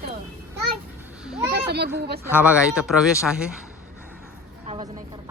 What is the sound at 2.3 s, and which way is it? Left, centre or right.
A man's voice, centre.